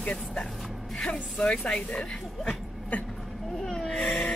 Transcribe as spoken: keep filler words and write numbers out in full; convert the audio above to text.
Good stuff. I'm so excited.